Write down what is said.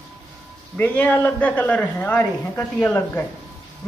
बे ये अलग कलर हैं, आ रहे हैं, कति अलग है।